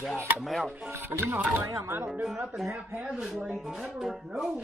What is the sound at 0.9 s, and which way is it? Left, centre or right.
Speech, right.